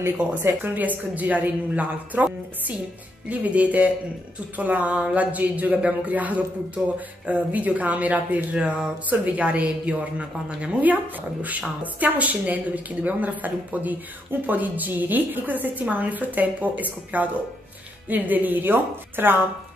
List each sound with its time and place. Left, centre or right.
0.7 s a woman's voice: right
8.5 s a woman's voice: centre; by 19.4 s right